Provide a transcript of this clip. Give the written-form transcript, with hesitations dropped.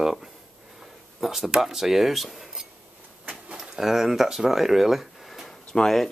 That's the bats I use, and that's about it really. It's my